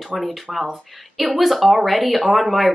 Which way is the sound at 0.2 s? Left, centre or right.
Centre.